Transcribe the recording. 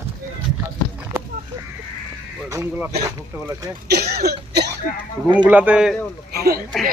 রুমগুলোতে ঢুকতে বলেছে। রুমগুলাতে।